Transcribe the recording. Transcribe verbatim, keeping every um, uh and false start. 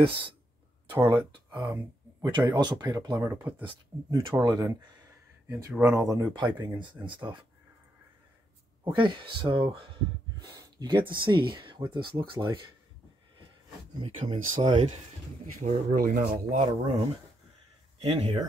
This toilet, um, which I also paid a plumber to put this new toilet in and to run all the new piping and, and stuff. Okay, so you get to see what this looks like. Let me come inside. There's really not a lot of room in here.